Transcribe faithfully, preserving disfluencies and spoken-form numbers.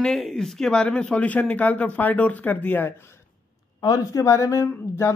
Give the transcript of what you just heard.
ने इसके बारे में सॉल्यूशन निकाल कर फाइव डोर्स कर दिया है। और इसके बारे में ज़्यादा।